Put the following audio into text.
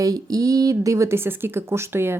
І дивитеся, скільки коштує.